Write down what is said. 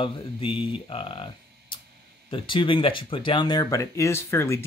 The tubing that you put down there, but it is fairly